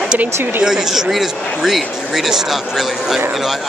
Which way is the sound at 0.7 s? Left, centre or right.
Centre.